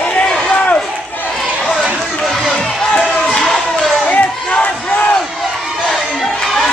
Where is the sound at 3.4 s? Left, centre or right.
Centre.